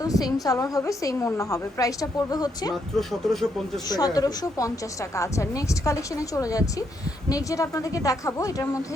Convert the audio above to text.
Same salwar হবে, same ওড়না হবে। প্রাইসটা পড়বে হচ্ছে মাত্র 1750 টাকা। 1750 টাকা। আচ্ছা, নেক্সট কালেকশনে চলে যাচ্ছি। নেক্সট যেটা আপনাদেরকে দেখাবো, এটার মধ্যে।